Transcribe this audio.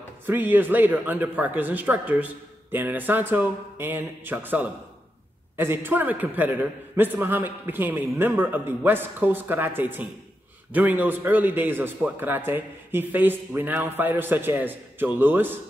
3 years later under Parker's instructors, Dan Inosanto and Chuck Sullivan. As a tournament competitor, Mr. Muhammad became a member of the West Coast Karate team. During those early days of sport karate, he faced renowned fighters such as Joe Louis,